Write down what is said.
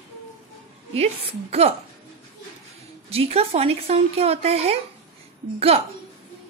It's ग। जी का phonic sound क्या होता है? ग।